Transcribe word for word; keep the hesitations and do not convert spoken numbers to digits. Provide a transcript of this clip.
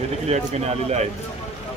हे देखील या ठिकाणी आलेले आहेत.